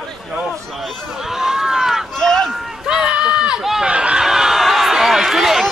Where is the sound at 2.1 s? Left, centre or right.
Centre.